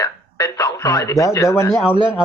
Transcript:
เป็นสองซอยที่ เดี๋ยววันนี้เอาเรื่อง